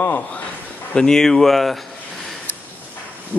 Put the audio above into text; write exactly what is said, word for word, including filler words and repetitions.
The new uh,